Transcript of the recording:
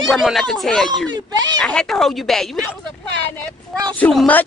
Grandma not to tell you. I had to hold you back. You I was applying that pressure. Too much.